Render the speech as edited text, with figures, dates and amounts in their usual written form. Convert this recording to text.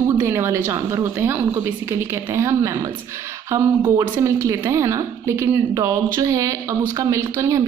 दूध देने वाले जानवर होते हैं उनको बेसिकली कहते हैं हम मैमल्स। हम गोट से मिल्क लेते हैं ना, लेकिन डॉग जो है अब उसका मिल्क तो नहीं हम।